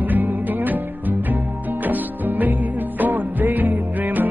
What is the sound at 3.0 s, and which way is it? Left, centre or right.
Music, right.